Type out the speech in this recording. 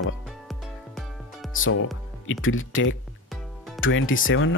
So it will take 27